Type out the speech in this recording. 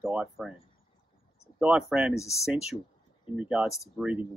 diaphragm. So diaphragm is essential in regards to breathing.